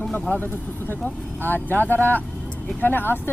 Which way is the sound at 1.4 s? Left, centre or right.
Left.